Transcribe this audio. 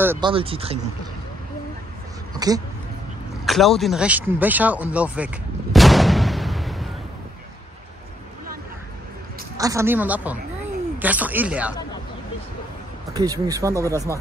Bubble Tea trinken. Okay? Klau den rechten Becher und lauf weg. Einfach nehmen und abhauen. Nein. Der ist doch eh leer. Okay, ich bin gespannt, ob er das macht.